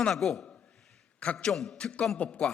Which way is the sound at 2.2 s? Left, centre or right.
Left.